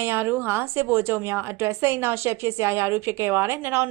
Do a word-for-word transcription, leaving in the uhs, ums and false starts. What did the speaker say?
ရာထူးဟာစစ်ဗိုလ်ချုပ်များအတွက်စိတ်အနှောက်အယှက်ဖြစ်စရာရာထူးဖြစ်ခဲ့ပါတယ်။